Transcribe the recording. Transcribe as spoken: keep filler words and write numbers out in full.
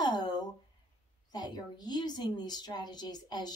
That you're using these strategies as